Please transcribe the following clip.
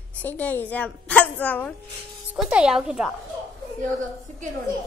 ꯁꯤ ꯒꯥꯔꯤꯁꯦ ꯌꯥꯝ ꯐꯖꯕ꯫ ꯁ꯭ꯀꯨꯇꯔ ꯌꯥꯎꯈꯤꯗ꯭ꯔꯣ? ꯌꯥꯎꯗ, ꯁꯤ ꯀꯩꯅꯣꯅꯦ꯫